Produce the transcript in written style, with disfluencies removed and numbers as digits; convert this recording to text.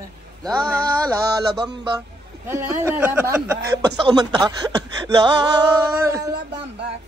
La la la bamba. La la la la bamba. Basta kumanta. La La la bamba.